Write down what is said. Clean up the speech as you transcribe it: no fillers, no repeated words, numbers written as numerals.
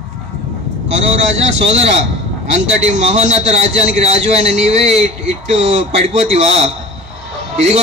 కరవ రాజా సోదరా, అంతటి మహోన్నత రాజ్యానికి రాజు అయిన నీవే ఇట్టు పడిపోతివా? ఇదిగో.